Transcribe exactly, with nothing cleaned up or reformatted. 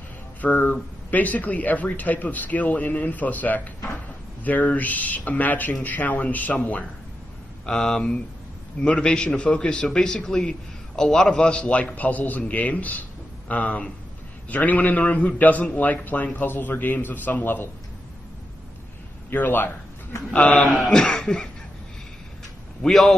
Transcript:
For basically every type of skill in InfoSec, there's a matching challenge somewhere. Um, motivation to focus. So basically, a lot of us like puzzles and games. Um, is there anyone in the room who doesn't like playing puzzles or games of some level? You're a liar. Um, we all